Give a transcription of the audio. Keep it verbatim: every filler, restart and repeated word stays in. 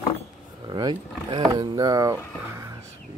All right, and now.